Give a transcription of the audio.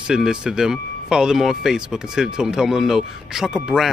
Send this to them. Follow them on Facebook and send it to them. Tell them no. Trucker Brown.